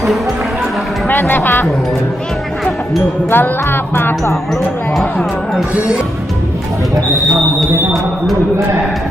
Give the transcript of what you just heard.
แม่นไหมคะ ลาล่าปลาสองลูกแล้ว ลูกแรก